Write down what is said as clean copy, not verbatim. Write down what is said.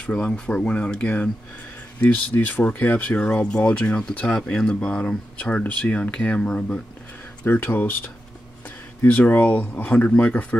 Very long before it went out again. These four caps here are all bulging out the top and the bottom. It's hard to see on camera, but they're toast. These are all 100 microfarad.